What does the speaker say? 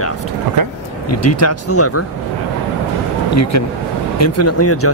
Okay. You detach the lever. You can infinitely adjust.